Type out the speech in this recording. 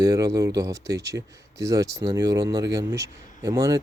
Değer alıyor da hafta içi. Dizi açısından iyi oranlar gelmiş. Emanet.